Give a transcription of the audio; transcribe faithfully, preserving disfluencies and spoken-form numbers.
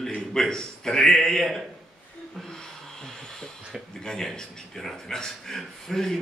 Быстрее! Догоняли, в смысле, пираты нас. Шли.